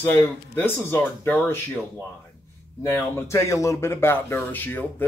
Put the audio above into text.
So this is our DuraShield line. Now I'm going to tell you a little bit about DuraShield.